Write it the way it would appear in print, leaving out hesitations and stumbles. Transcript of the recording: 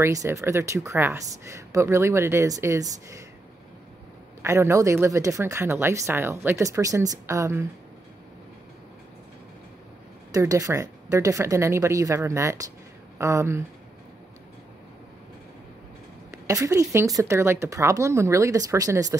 Abrasive or they're too crass. But really what it is, is, I don't know, they live a different kind of lifestyle. Like this person's, they're different. They're different than anybody you've ever met. Everybody thinks that they're like the problem when really this person is the